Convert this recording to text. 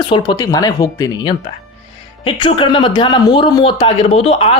ಸ್ವಲ್ಪ ಹೊತ್ತಿಗೆ ಮನೆಗೆ ಹೋಗ್ತೀನಿ ಅಂತ. ಹೆಚ್ಚು ಕಡಿಮೆ ಮಧ್ಯಾಹ್ನ 3:30 ಆಗಿರ್ಬೋದು. ಆ